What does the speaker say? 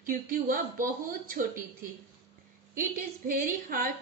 क्योंकि वह बहुत छोटी थी। It is very hard.